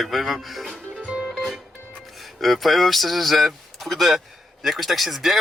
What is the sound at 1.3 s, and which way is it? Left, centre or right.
Music, centre.